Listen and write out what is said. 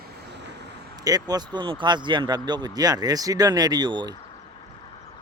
એક વસ્તુનું ખાસ ધ્યાન રાખજો કે જ્યાં રેસિડન્ટ એરિયો હોય.